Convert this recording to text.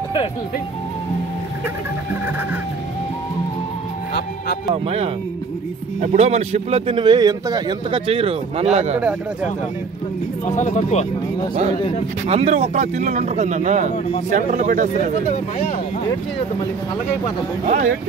మాయా ఇప్పుడు మన షిప్ లో తిన్నవి ఎంతగా చేయరు మనలాగా. మసాలా తక్కువ. అందరూ ఒకలా తిన్నలు ఉంటారు కదా నాన్న, సెంటర్ లో పెట్టేస్తారు.